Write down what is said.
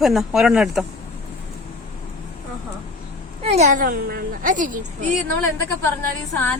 എന്നാ ഒരെണ്ണം എടുത്തോ. ഈ നമ്മൾ എന്തൊക്കെ പറഞ്ഞാലും ഈ സാധനം.